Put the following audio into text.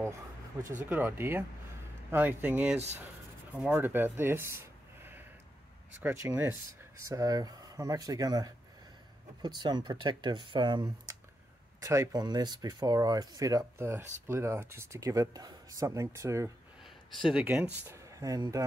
Which is a good idea. Only thing is, I'm worried about this scratching this, so I'm actually going to put some protective tape on this before I fit up the splitter, just to give it something to sit against. And